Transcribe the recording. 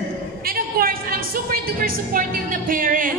And of course, ang super duper supportive na parents.